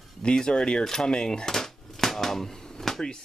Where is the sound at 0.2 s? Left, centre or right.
Centre.